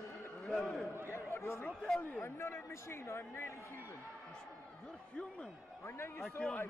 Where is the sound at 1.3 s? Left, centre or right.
Left.